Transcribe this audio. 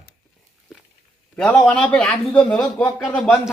પેલો વાના પર હાથ બીજો મેલો તો કોક કરતા બંધ.